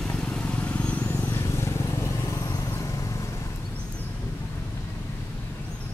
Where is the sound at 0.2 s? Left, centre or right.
Centre.